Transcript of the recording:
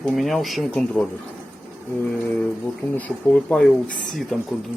Поміняв шим контролер. Бо тому що повипаював всі там.